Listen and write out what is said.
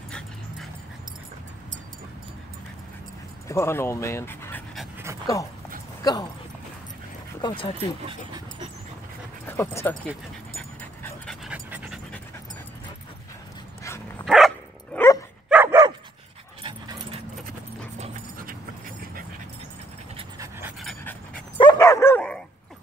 Come on, old man. Go. Go. Go, Tucky. Go, Tucky.